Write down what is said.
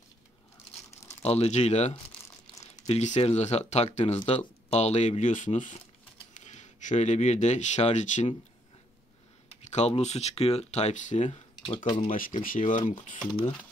Alıcıyla bilgisayarınıza taktığınızda bağlayabiliyorsunuz. Şöyle bir de şarj için bir kablosu çıkıyor, Type-C. Bakalım başka bir şey var mı kutusunda?